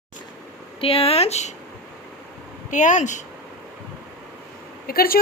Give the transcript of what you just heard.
టియాన్ష్, టియాన్ష్, ఇక్కడ.